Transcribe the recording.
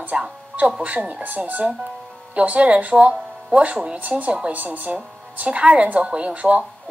讲，这不是你的信心。有些人说，我属于亲信会信心，其他人则回应说。